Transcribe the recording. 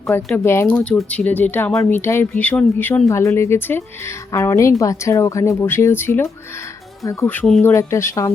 কয়েকটা ব্যাঙও চড়ছিল, যেটা আমার মিঠাইয়ের ভীষণ ভীষণ ভালো লেগেছে। আর অনেক বাচ্চারা ওখানে বসেও ছিল। খুব সুন্দর একটা।